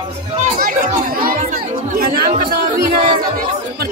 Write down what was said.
हजाम का दवा भी है।